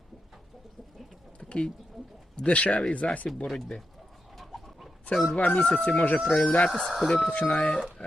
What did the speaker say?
Такий дешевий засіб боротьби. Це у 2 місяці може проявлятися, коли починає.